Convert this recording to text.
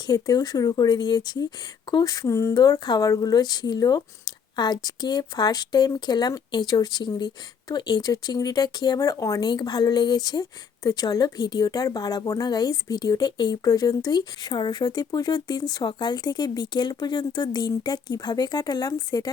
খেতেও শুরু করে দিয়েছি। খুব সুন্দর খাবারগুলো ছিল। আজকে ফার্স্ট টাইম খেলাম এঁচোড় চিংড়ি। তো এঁচোড় চিংড়িটা খেয়ে আমার অনেক ভালো লেগেছে। তো চলো ভিডিওটা আর বাড়াবো না গাইস, ভিডিওটা এই পর্যন্তই। সরস্বতী পুজোর দিন সকাল থেকে বিকেল পর্যন্ত দিনটা কিভাবে কাটালাম সেটা।